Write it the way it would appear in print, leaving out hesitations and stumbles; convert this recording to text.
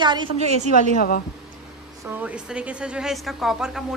आ रही है, समझो एसी वाली हवा। सो इस तरीके से जो है इसका कॉपर का।